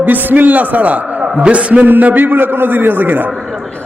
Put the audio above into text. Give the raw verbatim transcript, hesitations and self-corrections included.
বিসমিল্লাহ ছাড়া বিসমিন নবী বলে কোনো জিনিস আছে কিনা?